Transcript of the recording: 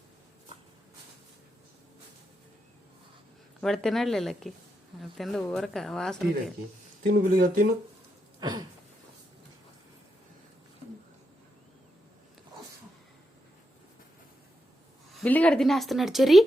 వాడు తినడులే లక్కీ, తిండు ఊరక వాసన. లక్కీ తిను బిల్లుగా తిను. బిల్లిగాడు తినేస్తున్నాడు చెర్రీ.